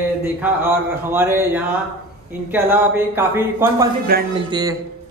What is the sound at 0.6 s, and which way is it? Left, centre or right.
A man's voice, centre.